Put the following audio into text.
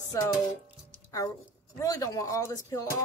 So I really don't want all this peel off.